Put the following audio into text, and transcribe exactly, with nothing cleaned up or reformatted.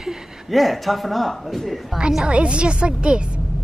Yeah, toughen up. That's it. I know, it's just like this.